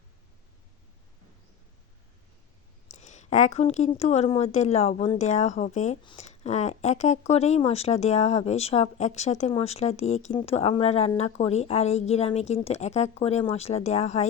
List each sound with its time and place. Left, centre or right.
2.9 s a woman's voice: left